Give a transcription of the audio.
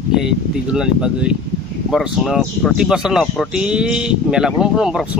Khe twidulnani bagwi borok chwngno proti bosor no proti mela brum brum borok.